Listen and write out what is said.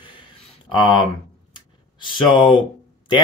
So that